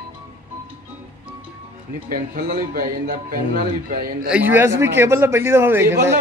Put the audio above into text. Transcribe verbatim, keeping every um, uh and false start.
نہیں، پینسل نال وی پے جاندا، پین نال وی پے جاندا۔ U S B cable نال پہلی دفعہ ویکھیا۔